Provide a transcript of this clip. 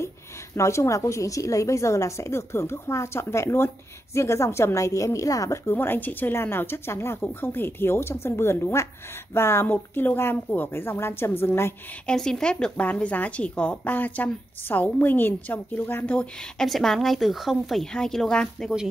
Nói chung là cô chú anh chị lấy bây giờ là sẽ được thưởng thức hoa trọn vẹn luôn. Riêng cái dòng trầm này thì em nghĩ là bất cứ một anh chị chơi lan nào chắc chắn là cũng không thể thiếu trong sân vườn, đúng không ạ? Và 1 kg của cái dòng lan trầm rừng này em xin phép được bán với giá chỉ có 360.000 cho 1 kg thôi. Em sẽ bán ngay từ 0,2 kg. Đây cô chú.